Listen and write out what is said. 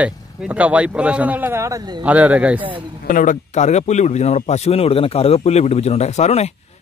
ഒക്കെ വൈ പ്രദേശമാണ്. അതെ അതെ ഗൈസ്, പിന്നെ ഇവിടെ കറുകപ്പുല്ല് പിടിപ്പിച്ചു, നമ്മുടെ പശുവിന് കൊടുക്കുന്ന കറുകപ്പുല്ല് പിടിപ്പിച്ചിട്ടുണ്ട്. സരുണേ.